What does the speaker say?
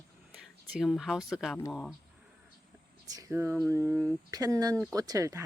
지금 하우스가 뭐 지금 폈는 꽃을 다.